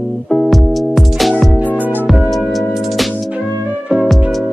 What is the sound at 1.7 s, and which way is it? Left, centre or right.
Music, right.